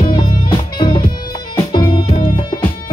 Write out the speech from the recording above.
(no speech)